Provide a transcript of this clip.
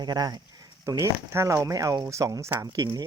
ก็ได้ ตรงนี้ถ้าเราไม่เอา2-3กิ่งนี้